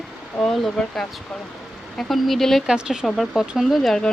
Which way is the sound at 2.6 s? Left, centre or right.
Centre.